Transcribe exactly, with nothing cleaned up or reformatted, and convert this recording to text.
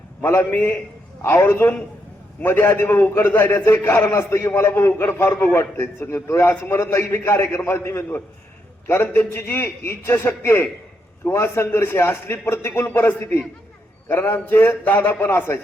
मला मी आवर्जून मध्ये आधी भाऊकड जाण्याचं एक कारण असतं की मला भाऊकड फार बघू वाटतंय. तो असं म्हणत नाही की मी कार्यक्रमात निमित्त, कारण त्यांची जी इच्छाशक्ती आहे किंवा संघर्ष आहे, असली प्रतिकूल परिस्थिती, कारण आमचे दादा पण असायचे.